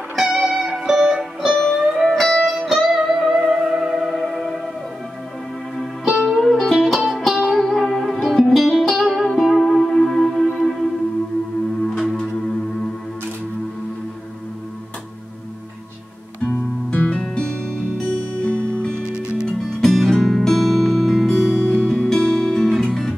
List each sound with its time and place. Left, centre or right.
0.1 s music: centre
1.9 s music: centre
5.8 s music: centre
7.0 s music: centre
7.6 s music: centre
17.1 s music: centre
18.4 s music: left
19.0 s music: left
19.4 s music: centre